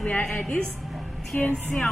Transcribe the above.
We are at this Tianxiao.